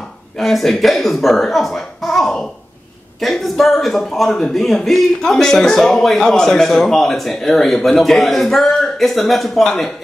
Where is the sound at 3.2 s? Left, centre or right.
Centre.